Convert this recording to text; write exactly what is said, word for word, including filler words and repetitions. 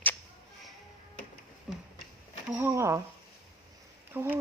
เข้าห้องเหรอ เข้าห้อง